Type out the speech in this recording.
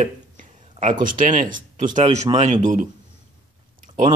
Ako štene, tu staviš manju dudu. Ono.